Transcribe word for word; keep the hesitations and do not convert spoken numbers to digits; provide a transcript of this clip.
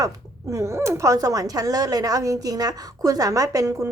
แบบ พรสวรรค์ชั้นเลิศเลยนะ เอาจริงๆนะ คุณสามารถเป็นคุณ